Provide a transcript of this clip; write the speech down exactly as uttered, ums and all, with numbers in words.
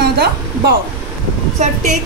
Another bowl. So I've taken